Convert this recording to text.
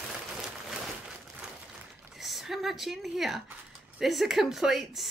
There's so much in here. There's a complete